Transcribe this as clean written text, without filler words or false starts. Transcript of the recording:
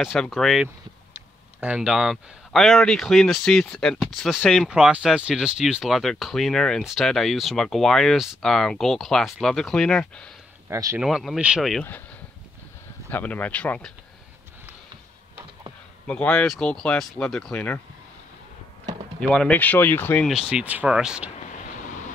Have gray, and I already cleaned the seats, and it's the same process. You just use leather cleaner instead. I used Meguiar's Gold Class leather cleaner. Actually, you know what? Let me show you. I have it in my trunk. Meguiar's Gold Class leather cleaner. You want to make sure you clean your seats first.